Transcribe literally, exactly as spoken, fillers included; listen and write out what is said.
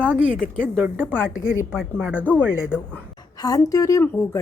ಹಾಗಾಗಿ ಇದಕ್ಕೆ ದೊಡ್ಡ ಪಾಟ್ಗೆ ರಿಪಾಟ್ ಮಾಡೋದು ಒಳ್ಳೆಯದು. ಆಂಥೂರಿಯಂ ಹೂಗಳು.